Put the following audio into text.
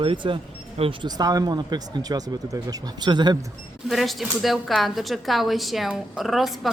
Kolejce. Ja już tu stałem, ona pyk skręciła sobie tutaj, weszła przede mną. Wreszcie pudełka doczekały się rozpakowania.